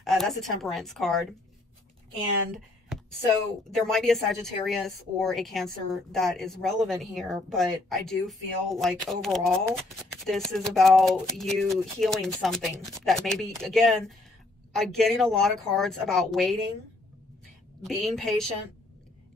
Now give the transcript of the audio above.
That's a Temperance card. And so there might be a Sagittarius or a Cancer that is relevant here, but I do feel like overall, this is about you healing something that maybe, again, I'm getting a lot of cards about waiting, being patient,